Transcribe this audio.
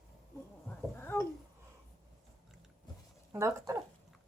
Doktor?